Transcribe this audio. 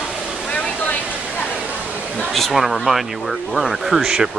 Where are we going? Just want to remind you, we're on a cruise ship.